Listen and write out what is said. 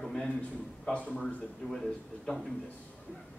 Recommend to customers that do it is don't do this.